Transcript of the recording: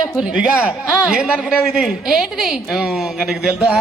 ఇక ఏందనుకునేవి ఇది? ఏంటిది? నీకు తెలుసా?